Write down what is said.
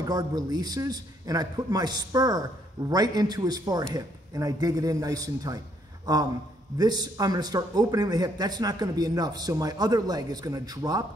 Guard releases, and I put my spur right into his far hip, and I dig it in nice and tight. This, I'm going to start opening the hip. That's not going to be enough, so my other leg is going to drop.